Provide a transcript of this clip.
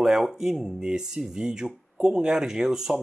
Léo e nesse vídeo, como ganhar dinheiro somente.